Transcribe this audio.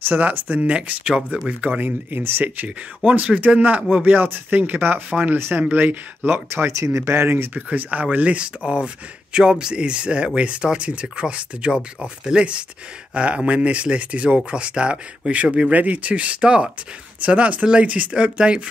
So that's the next job that we've got in situ. Once we've done that, we'll be able to think about final assembly, Loctiting the bearings, because our list of jobs is, we're starting to cross the jobs off the list. And when this list is all crossed out, we shall be ready to start. So that's the latest update.